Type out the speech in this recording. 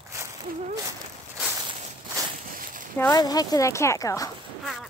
Mm-hmm. Now where the heck did that cat go?